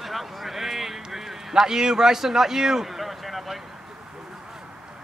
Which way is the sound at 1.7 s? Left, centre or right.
Right.